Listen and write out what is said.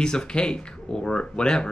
Piece of cake or whatever.